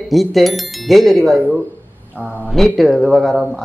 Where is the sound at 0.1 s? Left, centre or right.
Centre.